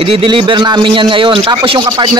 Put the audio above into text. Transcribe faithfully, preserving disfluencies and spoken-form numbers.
I-deliver namin yan ngayon. Tapos yung kapartner